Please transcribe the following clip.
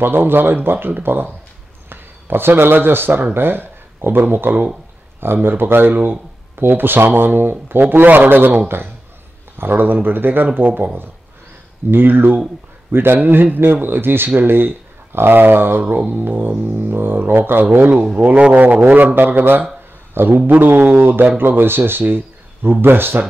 పదం చాలా ఇంపార్టెంట్ పదం. పచ్చడి ఎలా చేస్తారంటే కొబ్బరి ముక్కలు, మిరపకాయలు, పోపు సామాను, పోపులో అరడదన ఉంటాయి, అరడదన పెడితే కానీ పోపు అవ్వదు, నీళ్లు, వీటన్నింటినీ తీసుకెళ్ళి ఆ రోలు అంటారు కదా, ఆ రుబ్బుడు దాంట్లో వేసేసి రుబ్బేస్తారు.